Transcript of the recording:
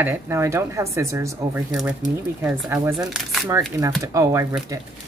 It. Now I don't have scissors over here with me because I wasn't smart enough to, oh, I ripped it.